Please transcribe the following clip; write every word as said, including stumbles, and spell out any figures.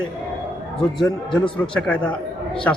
जो जन जनसुरक्षा कायदा शासन.